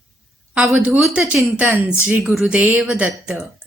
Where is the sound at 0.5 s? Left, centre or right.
Centre.